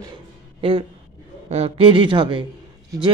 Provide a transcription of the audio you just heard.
Credit হবে। যে।